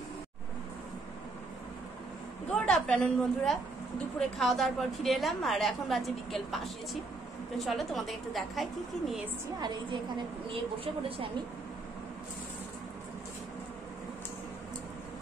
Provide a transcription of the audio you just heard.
Good afternoon বন্ধুরা, দুপুরে খাওয়া দাওয়ার পর ফিরে এলাম, আর এখন বাজে বিকেল 5। তো চলো তোমাদের একটু দেখাই কি কি নিয়ে এসেছি। আর এই যে এখানে নিয়ে বসে পড়েছি আমি।